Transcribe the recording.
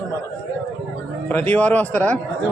ప్రతి వారం వస్తారా?